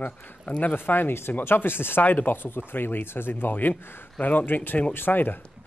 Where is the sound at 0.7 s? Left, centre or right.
Left.